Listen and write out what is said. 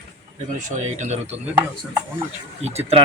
Premiere show వేయటం జరుగుతుంది. ఈ చిత్రాన్ని.